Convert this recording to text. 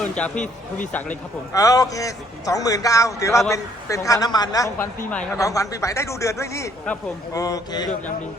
จากพี่ทวีศักดิ์เลยครับผม เออโอเค20,000ก็เอาถือว่าเป็นค่าน้ำมันนะ ของขวัญปีใหม่ครับ ของขวัญปีใหม่ได้ดูเดือดด้วยนี่ ครับผม โอเค เริ่มยำดี